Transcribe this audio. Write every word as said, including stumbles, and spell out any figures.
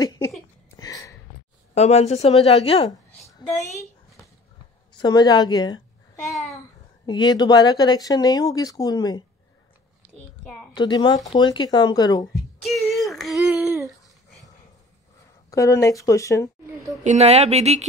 अब आंसर समझ आ गया? नहीं। समझ आ गया है। हाँ। ये दोबारा करेक्शन नहीं होगी स्कूल में। ठीक है। तो दिमाग खोल के काम करो। करो नेक्स्ट क्वेश्चन। इनाया बेदी।